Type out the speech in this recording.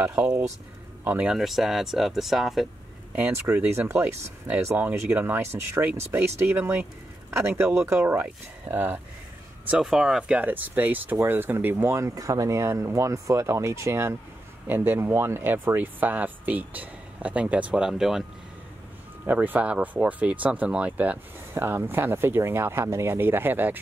Holes on the undersides of the soffit and screw these in place. As long as you get them nice and straight and spaced evenly, I think they'll look all right. So far I've got it spaced to where there's going to be one coming in 1 foot on each end and then one every 5 feet. I think that's what I'm doing. Every 5 or 4 feet, something like that. I'm kind of figuring out how many I need. I have extra.